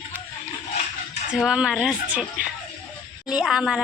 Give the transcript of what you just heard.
જોવામાં રસ છે. આ મારા.